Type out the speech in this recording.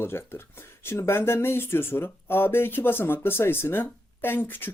Olacaktır. Şimdi benden ne istiyor soru? AB iki basamaklı sayısını en küçük.